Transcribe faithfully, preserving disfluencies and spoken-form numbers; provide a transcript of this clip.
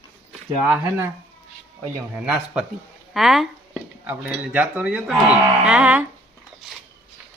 જો આ હે ને ઓલું હે નાશપતિ. હા. આપણે એટલે જાતો રહ્યો તો ને. હા હા.